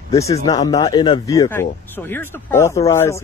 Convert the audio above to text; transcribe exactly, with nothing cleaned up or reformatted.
This is not, I'm not in a vehicle. Okay, so here's the problem. Authorized.